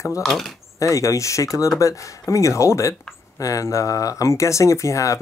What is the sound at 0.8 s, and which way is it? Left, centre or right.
Speech, left.